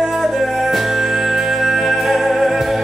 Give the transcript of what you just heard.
않아.